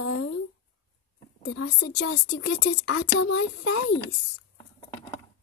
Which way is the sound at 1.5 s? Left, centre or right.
Left.